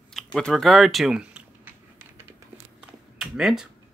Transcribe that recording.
With regard to mint,